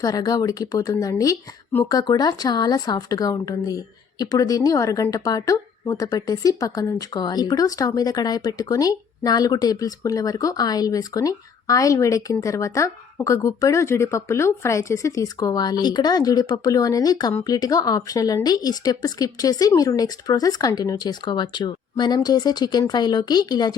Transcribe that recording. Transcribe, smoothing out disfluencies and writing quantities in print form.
త్వరగా ఉడికిపోతుందండి. ముక్క కూడా చాలా సాఫ్ట్గా ఉంటుంది. ఇప్పుడు దీన్ని అరగంట పాటు మూత పెట్టేసి పక్కన ఉంచుకోవాలి. ఇప్పుడు స్టవ్ మీద కడాయి పెట్టుకొని 4 టేబుల్ స్పూన్ల వరకు ఆయిల్ వేసుకొని, ఆయిల్ వేడెక్కిన తర్వాత ఒక గుప్పెడు జీడిపప్పులు ఫ్రై చేసి తీసుకోవాలి. ఇక్కడ జీడిపప్పులు అనేది కంప్లీట్గా ఆప్షనల్ అండి. ఈ స్టెప్ స్కిప్ చేసి మీరు next process continue చేసుకోవచ్చు. మనం చేసే చికెన్ ఫ్రైలోకి ఇలా